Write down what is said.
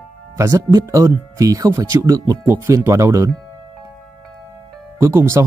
và rất biết ơn vì không phải chịu đựng một cuộc phiên tòa đau đớn. Cuối cùng sau.